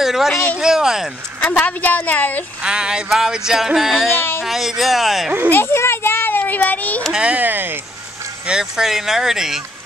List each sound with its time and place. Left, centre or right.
0.0 s speech: centre
0.6 s music: centre
1.5 s a woman's voice: left
2.6 s music: centre
4.1 s a woman's voice: left
4.4 s speech: centre
5.5 s a child's voice: left
7.0 s speech: centre; by 7.8 s right
8.5 s speech: centre